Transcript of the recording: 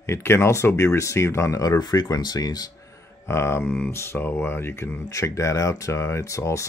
It can also be received on other frequencies, so you can check that out. It's also